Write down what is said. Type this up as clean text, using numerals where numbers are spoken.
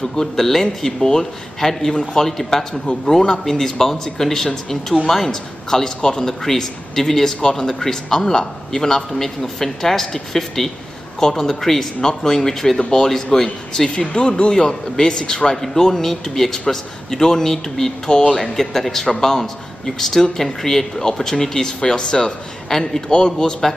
Good. The length he bowled had even quality batsmen who have grown up in these bouncy conditions in two minds. Kallis caught on the crease, De Villiers caught on the crease, Amla, even after making a fantastic 50, caught on the crease, not knowing which way the ball is going. So if you do your basics right, you don't need to be express, you don't need to be tall and get that extra bounce. You still can create opportunities for yourself. And it all goes back